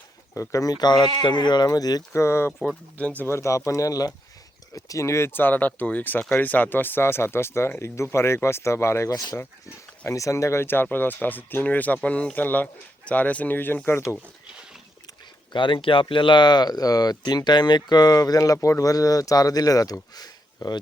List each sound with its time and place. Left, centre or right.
0.3 s speech: left
2.1 s speech: left
2.6 s speech: centre
3.2 s speech: left
15.5 s speech: left